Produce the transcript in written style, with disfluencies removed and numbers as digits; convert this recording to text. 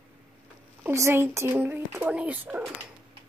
It's 18 v 20, so.